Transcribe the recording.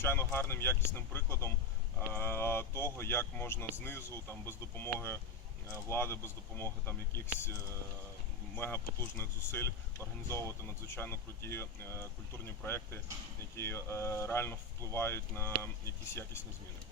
Надзвичайно гарним, якісним прикладом того, як можна знизу, там, без допомоги влади, без допомоги там якихось мегапотужних зусиль організовувати надзвичайно круті культурні проекти, які реально впливають на якісь якісні зміни.